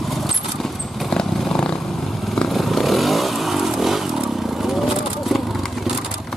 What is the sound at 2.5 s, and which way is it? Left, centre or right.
Motorcycle, centre.